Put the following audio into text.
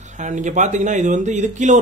and நீங்கள் பார்த்தீங்கன்னா இது வந்து இது கீழே ஒரு